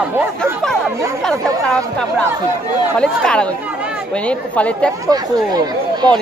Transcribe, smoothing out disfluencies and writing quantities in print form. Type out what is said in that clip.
Amor, Deus fala, mesmo cara, até o cara vai ficar bravo, filho. Falei pros caras, falei até pro Paulinho.